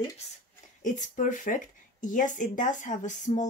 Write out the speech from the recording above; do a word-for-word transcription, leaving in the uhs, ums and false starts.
Lips. It's perfect. Yes, it does have a small